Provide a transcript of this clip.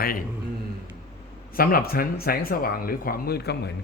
สำหรับฉันแสงสว่างหรือความมืดก็เหมือน